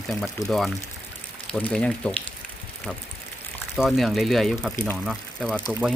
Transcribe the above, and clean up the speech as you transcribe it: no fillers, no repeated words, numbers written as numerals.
จังหวัดอุดร ฝนก็ยังตก ครับ ต่อเนื่องเรื่อยๆอยู่ครับพี่น้องเนาะแต่ว่าตกบ่